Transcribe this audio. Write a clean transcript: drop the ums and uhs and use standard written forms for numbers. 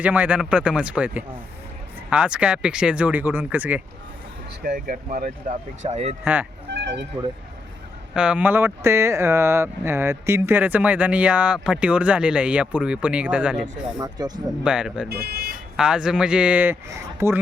मैदान प्रथमच पळते. आज काय अपेक्षा आहे जोडीकडून, कसं काय? काय गट मारायची तर अपेक्षा आहेत. बघू पुढे. मला वाटतंय तीन फेऱ्याचं मैदान या फाटीवर झालेलं आहे, यापूर्वी पण एकदा झालेलं. मागच्या वर्षी झालं. बर बर बर आज म्हणजे पूर्ण.